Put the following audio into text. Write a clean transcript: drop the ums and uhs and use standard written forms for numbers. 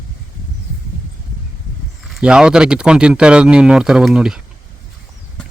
ಯಾವ ಥರ ಕಿತ್ಕೊಂಡು ತಿಂತಾ ಇರೋದು ನೀವು ನೋಡ್ತಾ ಇರ್ಬೋದು ನೋಡಿ.